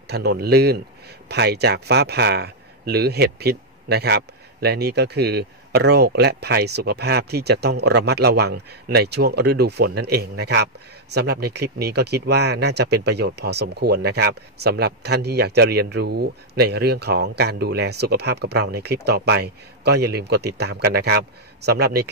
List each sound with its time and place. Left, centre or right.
0.1 s speech: right